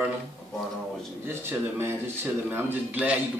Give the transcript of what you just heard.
What's going on with you? Just chilling, man. Just chilling, man. I'm just glad you could